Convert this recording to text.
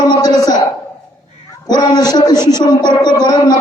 মাদ্রাসা কোরআনের সাথে সুসম্পর্ক গড়ার।